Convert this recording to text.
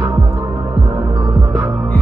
(no speech)